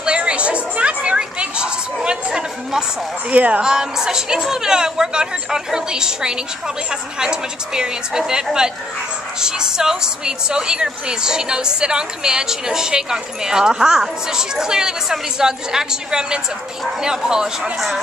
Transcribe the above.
Hilarious. She's not very big. She's just one kind of muscle. Yeah. So she needs a little bit of work on her leash training. She probably hasn't had too much experience with it, but she's so sweet, so eager to please. She knows sit on command. She knows shake on command. Aha. So she's clearly with somebody's dog. There's actually remnants of pink nail polish on her.